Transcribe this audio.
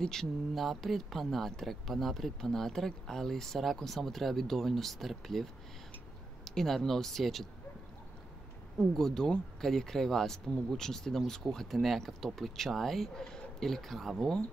Ići naprijed pa natrag, pa naprijed pa natrag, ali sa rakom samo treba biti dovoljno strpljiv i naravno osjećati ugodu kad je kraj vas, po mogućnosti da mu skuhate nekakav topli čaj ili kavu.